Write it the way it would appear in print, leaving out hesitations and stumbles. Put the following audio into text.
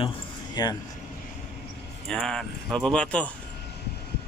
Yan. Yan. Bababa to.